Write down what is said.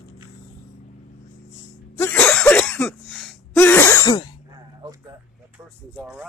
I hope that person's all right.